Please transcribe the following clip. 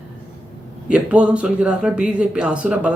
எப்போதும் சொல்கிறார்கள் பிஜேபி அசுர.